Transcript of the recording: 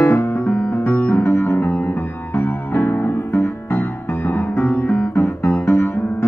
(no speech)